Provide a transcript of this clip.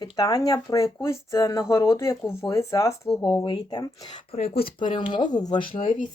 Питання про якусь нагороду, яку ви заслуговуєте, про якусь перемогу в важливій.